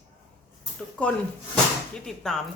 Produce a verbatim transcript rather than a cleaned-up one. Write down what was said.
ทุกคนที่ติดตาม